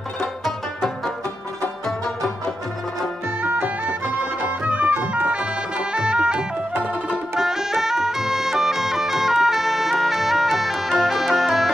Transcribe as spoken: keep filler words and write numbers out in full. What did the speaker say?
(no speech)